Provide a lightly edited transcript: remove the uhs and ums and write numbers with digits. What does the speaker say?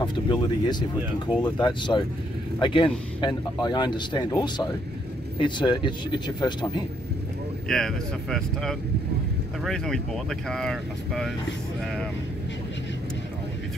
Comfortability, yes, if we can call it that. So, again, and I understand also, it's your first time here. Yeah, this is the first time. The reason we bought the car, I suppose, it'll be